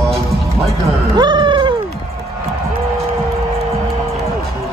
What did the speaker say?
Lakers.